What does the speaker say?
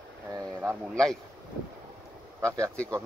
Darme un like. Gracias, chicos.